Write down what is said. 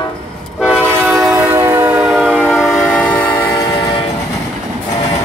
(no speech)